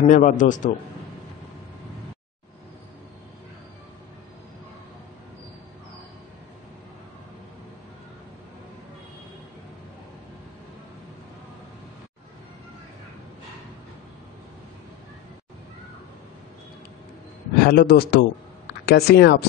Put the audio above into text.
धन्यवाद दोस्तों। हेलो दोस्तों, कैसे हैं आप?